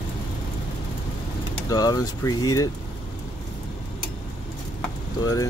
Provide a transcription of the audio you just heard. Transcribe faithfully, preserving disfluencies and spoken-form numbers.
The oven's preheated. Throw it in.